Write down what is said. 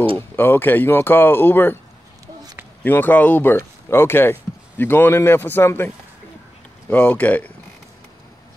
Okay, you gonna call Uber? You gonna call Uber? Okay. You going in there for something? Okay.